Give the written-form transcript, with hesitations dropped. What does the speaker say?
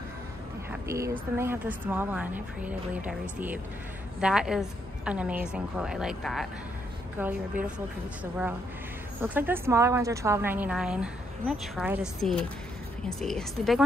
They have these, then they have the small one. I prayed, I believed, I received. That is an amazing quote. I like that. Girl, you are beautiful, prove it to the world. Looks like the smaller ones are $12.99. I'm gonna try to see if I can see. The big one.